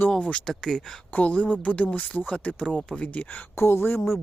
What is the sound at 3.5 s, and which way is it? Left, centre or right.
Speech, left.